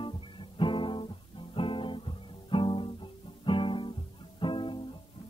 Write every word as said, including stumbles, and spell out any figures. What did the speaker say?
(no speech)